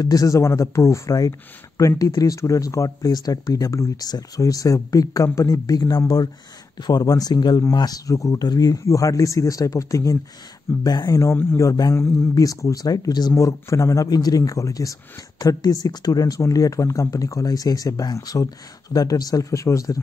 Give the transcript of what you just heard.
This is one of the proof, right? 23 students got placed at PW itself. So it's a big company, big number for one single mass recruiter. You hardly see this type of thing in your bank B schools, right? It is more phenomenon of engineering colleges. 36 students only at one company called ICICI Bank. So that itself shows that.